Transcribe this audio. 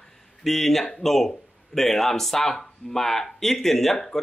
Đi nhặt đồ để làm sao mà ít tiền nhất có.